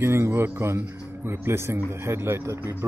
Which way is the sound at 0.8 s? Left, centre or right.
Right.